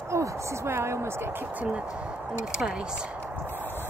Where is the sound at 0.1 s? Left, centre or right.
Right.